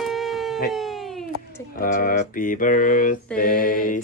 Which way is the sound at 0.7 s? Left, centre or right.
Centre.